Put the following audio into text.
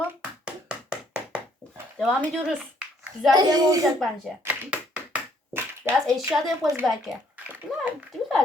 Devam ediyoruz. Güzel bir ev olacak bence. Biraz eşya da yaparız belki. Değil mi? Değil mi?